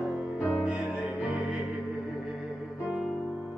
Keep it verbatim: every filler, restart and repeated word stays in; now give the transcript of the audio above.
Billy.